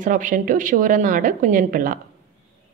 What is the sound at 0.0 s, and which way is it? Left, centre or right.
Speech, right.